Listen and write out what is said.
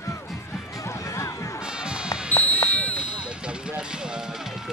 But we ran.